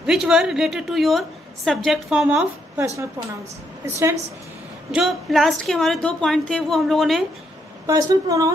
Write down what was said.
Which were related to your subject form of personal pronouns. Students, जो last के हमारे दो पॉइंट थे वो हम लोगों ने पर्सनल प्रोनाउन।